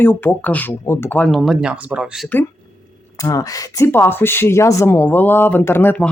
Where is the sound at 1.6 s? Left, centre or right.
Centre.